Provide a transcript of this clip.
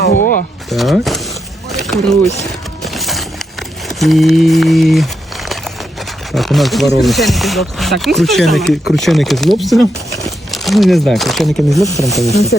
О, Так. Крусь. І так, у нас два роли. Так, ну Крученики з лобстером. Ну, не знаю, крученики не з лобстером, звісно.